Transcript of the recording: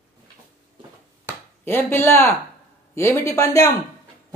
ఏం పిల్ల, ఏమిటి పందెం?